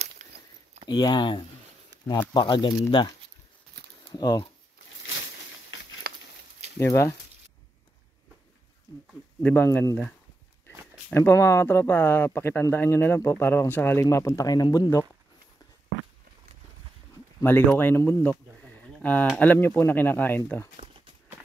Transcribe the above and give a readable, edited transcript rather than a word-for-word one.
Ayan. Napakaganda. Oh. 'Di ba? 'Di ba ang ganda? Ayun po mga katropa, pakitandaan nyo na lang po para kung sakaling mapunta kayo ng bundok, maligaw kayo ng bundok, alam nyo po na kinakain to.